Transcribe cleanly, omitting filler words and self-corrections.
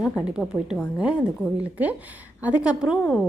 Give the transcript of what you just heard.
கண்டிப்பாக போயிட்டு வாங்க அந்த கோவிலுக்கு. அதுக்கப்புறம்.